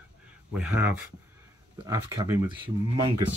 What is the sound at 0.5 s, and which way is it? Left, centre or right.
Speech, centre.